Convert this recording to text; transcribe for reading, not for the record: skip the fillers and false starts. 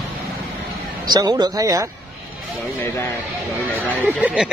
Sao ngủ được hay hả? Đoạn này ra, đoạn này ra.